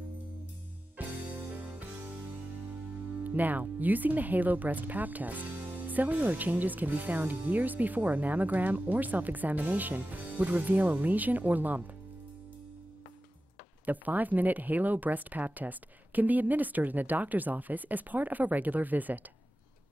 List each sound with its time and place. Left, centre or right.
1.0 s music: right
3.3 s speech: right
13.8 s speech: right